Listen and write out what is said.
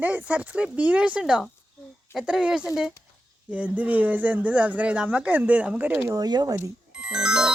Subscribe viewers ഉണ്ടോ? എത്ര viewers ഉണ്ട്? എന്ത് വ്യൂവേഴ്സ്, എന്ത് സബ്സ്ക്രൈബ്, നമുക്ക് എന്ത്, നമുക്കൊരു യോയോ മതി.